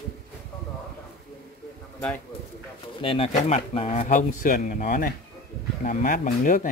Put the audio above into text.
Đây, đây là cái mặt là hông sườn của nó này, làm mát bằng nước này.